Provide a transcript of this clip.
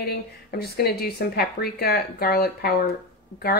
I'm just going to do some paprika, garlic powder,